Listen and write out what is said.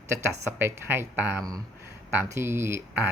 จะจัดสเปคให้ตามที่